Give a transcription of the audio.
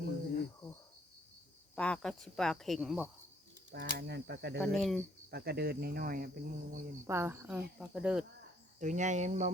ปลากระชิปลาเข่งบ่ ปลานั่นปลากระเดิด ปลานิน ปลากระเดิดน้อยๆนะเป็นหมูอยู่นี่ ปลาเออปลากระเดิด ตัวใหญ่มันบ่